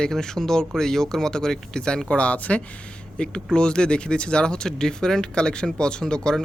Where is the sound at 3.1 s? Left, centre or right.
Left.